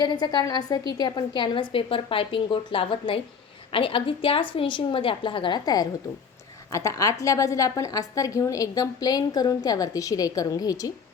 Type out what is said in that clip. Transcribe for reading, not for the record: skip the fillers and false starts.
देण्याचं कारण असं की ते आपण canvas paper piping गोट लावत नाही आणि अगदी त्याच फिनिशिंगमध्ये आपला हा गळा तयार होतो. आता आतल्या बाजूला आपण अस्तर घेऊन एकदम प्लेन करून त्यावरती शिलाई करून घ्यायची.